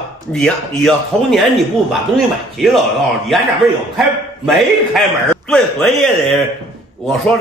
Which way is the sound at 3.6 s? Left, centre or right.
Centre.